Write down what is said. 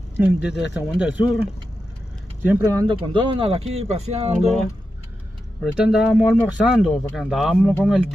Desde San Juan del Sur. Siempre ando con Donald aquí paseando. Hola. Ahorita andábamos almorzando porque andábamos con el